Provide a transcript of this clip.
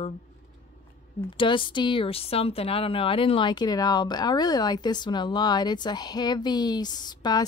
dusty or something. I don't know. I didn't like it at all, but I really like this one a lot. It's a heavy, spicy